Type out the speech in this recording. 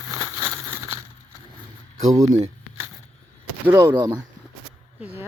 Кавуни. Здорово, Рома. Привіт.